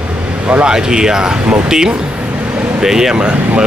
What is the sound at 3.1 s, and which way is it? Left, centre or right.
Speech, right.